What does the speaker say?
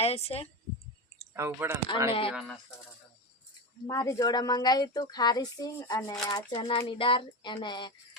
આવે છે. આવું પડે ને પાણી પીવાના. મારી જોડે મંગાવ્યું હતું ખારી સિંગ અને આ ચણાની દાળ અને.